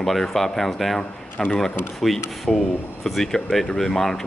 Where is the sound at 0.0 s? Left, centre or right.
Centre.